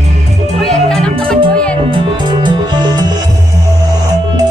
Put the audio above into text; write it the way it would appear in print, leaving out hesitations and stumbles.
Boyen, galak temen Boyen.